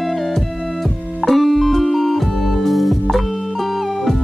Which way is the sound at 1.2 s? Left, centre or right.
Centre.